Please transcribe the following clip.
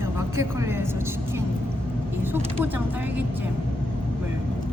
마켓컬리에서 시킨 이 소포장 딸기잼을.